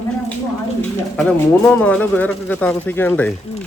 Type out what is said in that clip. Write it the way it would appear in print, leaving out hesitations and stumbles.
അല്ല, മൂന്നോ നാലോ പേരൊക്കെ താമസിക്കാണ്ടേ.